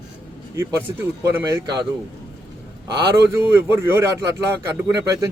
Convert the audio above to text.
ఈ పరిస్థితి ఉత్పన్నమయ్యేది కాదు. ఆ రోజు ఎవరు అట్లా అడ్డుకునే ప్రయత్నం.